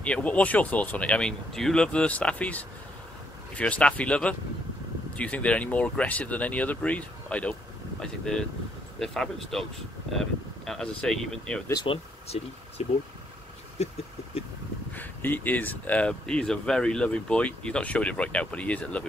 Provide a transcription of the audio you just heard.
Yeah, what's your thoughts on it? I mean, do you love the Staffies? If you're a Staffy lover, do you think they're any more aggressive than any other breed? I don't. I think they're fabulous dogs. And as I say, even, you know, this one, City boy, he is a very loving boy. He's not showing it right now, but he is a loving